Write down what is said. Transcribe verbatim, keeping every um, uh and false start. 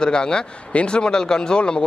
கொடுத்துருக்காங்க. Instrumental console நமக்கு.